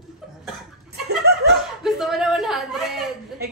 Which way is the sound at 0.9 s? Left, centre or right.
Right.